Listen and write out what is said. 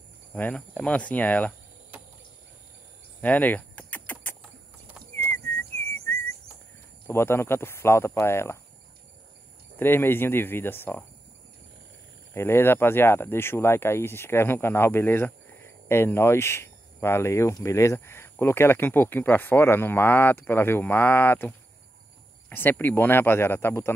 Tá vendo? É mansinha ela. Né, nega? Tô botando canto flauta pra ela. 3 mesinhos de vida só. Beleza, rapaziada? Deixa o like aí, se inscreve no canal, beleza? É nóis. Valeu, beleza? Coloquei ela aqui um pouquinho pra fora, no mato, pra ela ver o mato. É sempre bom, né, rapaziada? Tá botando